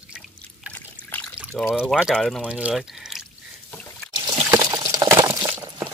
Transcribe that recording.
Rồi quá trời luôn nè mọi người.